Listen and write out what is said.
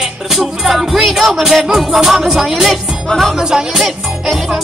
But it's cool for time green, oh my bad moves, my mama's on your lips, my mama's on your lips. And if I'm